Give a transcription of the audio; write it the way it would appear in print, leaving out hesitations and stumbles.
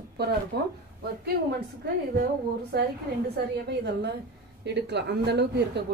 சூப்பராக இருக்கும். ஒர்க்கிங் உமன்ஸுக்கு இதை ஒரு சாரிக்கு ரெண்டு சாரியாகவே இதெல்லாம் எடுக்கலாம், அந்த அளவுக்கு.